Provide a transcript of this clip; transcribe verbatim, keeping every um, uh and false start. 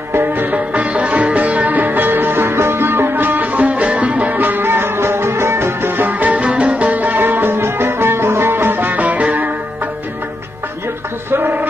يقتصر.